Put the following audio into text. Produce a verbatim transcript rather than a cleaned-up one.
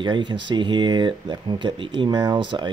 You go, you can see here that I can get the emails that I